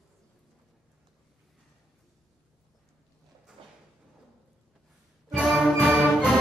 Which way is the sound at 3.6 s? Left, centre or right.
Right.